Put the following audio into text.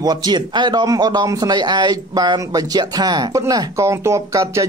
វឌ្ឍជាតិ។ ឯកឧត្តមឧត្តមស្នេហ៍ឯកបានបញ្ជាក់ថា ពិតណាស់កងទ័ពកើតចេញ